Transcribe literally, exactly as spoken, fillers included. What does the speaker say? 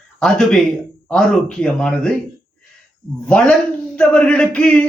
அதுவே ஆரோக்கியமானது. வளர்ந்தவர்களுக்கு.